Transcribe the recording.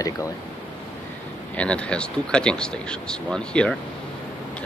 And it has two cutting stations, one here.